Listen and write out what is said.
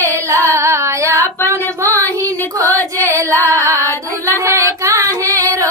अपन बहिन खोजेला दुल्हे काहे।